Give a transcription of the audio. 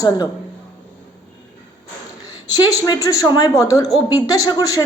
চাঞ্চল্য। শেষ মেট্রোর সময় বদল ও বিদ্যাসাগর।